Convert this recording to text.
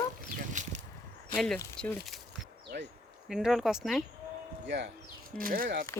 వెళ్ళు చూడు, ఎన్ని రోజులకి వస్తున్నాయి? యా.